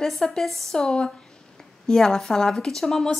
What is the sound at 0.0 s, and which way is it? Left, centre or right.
Speech, centre.